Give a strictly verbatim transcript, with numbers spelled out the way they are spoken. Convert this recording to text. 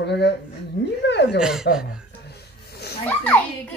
那个你们这个。